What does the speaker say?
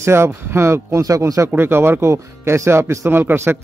आप कौन सा कौन सा कूड़े कबाड़ को कैसे आप इस्तेमाल कर सकते।